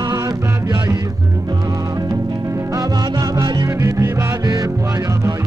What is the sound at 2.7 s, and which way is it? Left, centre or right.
Music, right.